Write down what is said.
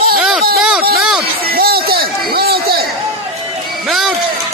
Mount, mount, mount! Mountain, mountain! Mount!